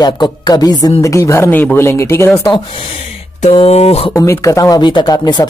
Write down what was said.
आपको कभी जिंदगी भर नहीं भूलेंगे। ठीक है दोस्तों, तो उम्मीद करता हूं अभी तक आपने सब।